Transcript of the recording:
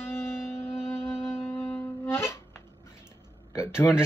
Got 200